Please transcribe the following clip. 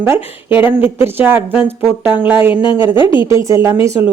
Number. இடம் வித்துருச்சா, advance போட்டாங்களா என்னங்கிறத டீட்டெயில்ஸ் எல்லாமே சொல்லுவாங்க.